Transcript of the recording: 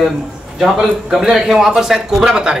जहाँ पर गमले रखे हैं वहाँ पर शायद कोबरा बता रहे।